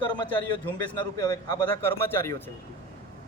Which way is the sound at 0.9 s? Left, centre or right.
Centre.